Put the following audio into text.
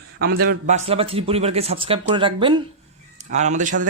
আমাদের বার্সলাভা 3 পরিবারকে সাবস্ক্রাইব করে রাখবেন আর আমাদের সাথে।